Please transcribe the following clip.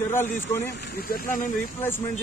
చర్యలు తీసుకొని ఈ చెట్లను రీప్లేస్మెంట్.